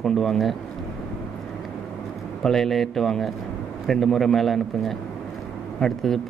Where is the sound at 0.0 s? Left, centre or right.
Centre.